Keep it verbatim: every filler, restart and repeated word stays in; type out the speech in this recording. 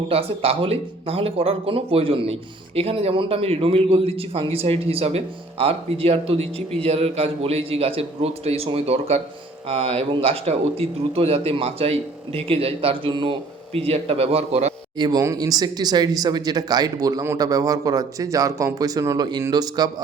আসে তাহলে, নাহলে করার কোনো প্রয়োজন নেই। এখানে যেমনটা আমি রিডোমিল গোল্ড দিচ্ছি ফাঙ্গিসাইড হিসাবে, আর পিজিআর তো দিচ্ছি। পিজিআরের কাজ বলেইছি, গাছের গ্রোথটা এই সময় দরকার এবং গাছটা অতি দ্রুত যাতে মাচায় ঢেকে যায় তার জন্য পিজিআরটা ব্যবহার করা। এবং ইনসেকটিসাইড হিসাবে যেটা কাইট বললাম ওটা ব্যবহার করা হচ্ছে, যার কম্পোজিশন হলো ইন্ডোস্কাপ।